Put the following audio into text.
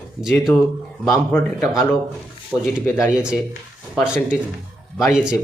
যেহেতু বামফ্রন্ট একটা ভালো পজিটিভে দাঁড়িয়েছে, পার্সেন্টেজ বাড়িয়েছে।